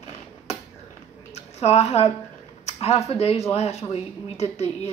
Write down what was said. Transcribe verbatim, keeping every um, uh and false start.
So I had half a days last week. We did the